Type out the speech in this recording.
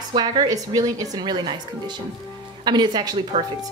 Swagger. It's in really nice condition. I mean, it's actually perfect.